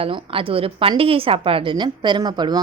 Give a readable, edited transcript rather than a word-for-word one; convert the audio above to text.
அது ஒரு பண்டிகை சாப்பாடுன்னு பெருமைப்படுவாங்க.